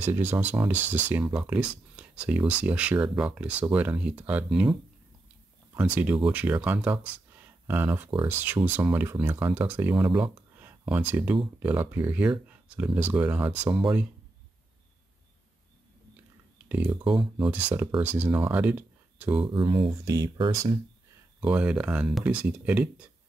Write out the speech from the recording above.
Messages and so on. This is the same block list. So you will see a shared block list. So go ahead and hit add new. Once you do, go to your contacts and of course choose somebody from your contacts that you want to block. Once you do, they'll appear here. So let me just go ahead and add somebody. There you go. Notice that the person is now added. To remove the person, go ahead and please hit edit.